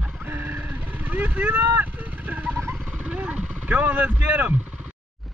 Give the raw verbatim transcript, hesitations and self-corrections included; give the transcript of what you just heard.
Did you see that? Come on, let's get him.